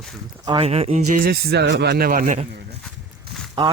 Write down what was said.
Aynen, inceleyeceğiz sizlerle beraber ne var ne. Aynen öyle.